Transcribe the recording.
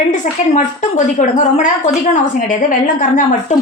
2 second மட்டும் கொதிக்க விடுங்க. ரொம்ப நேரம் கொதிக்கணும்னு அவசியம் கிடையாது. வெல்லம் கரைஞ்சா மட்டும்.